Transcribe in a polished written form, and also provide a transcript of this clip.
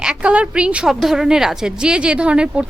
এক colour print সব ধরনের আছে, যে যে ধরনের।